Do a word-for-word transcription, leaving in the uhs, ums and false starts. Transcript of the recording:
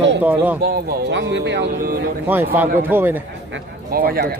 ต่อรอง สองหมื่นไม่เอา ห้อยฝากเบอร์โทรไว้นะ นะบอว่าอยาก